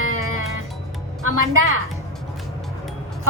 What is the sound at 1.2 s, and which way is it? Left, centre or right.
Speech, right.